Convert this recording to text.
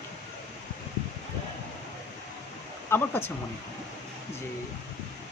আমার কাছে মনে হয় যে।